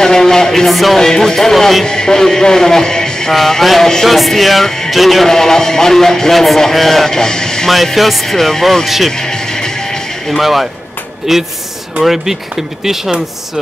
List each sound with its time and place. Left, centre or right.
0.0 s a sound: centre
0.9 s a man's voice: centre
1.9 s a man's voice: centre
4.9 s music: centre
5.3 s a man's voice: centre
7.7 s music: centre
8.8 s music: centre
9.1 s music: centre
10.3 s music: centre
11.3 s speech: centre